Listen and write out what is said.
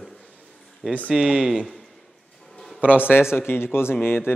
Esse processo aqui de cozimento,